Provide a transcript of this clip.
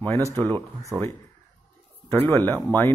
-12, sorry, 12 അല്ല,